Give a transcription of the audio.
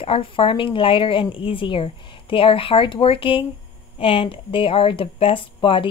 Our farming lighter and easier. They are hardworking and they are the best buddy.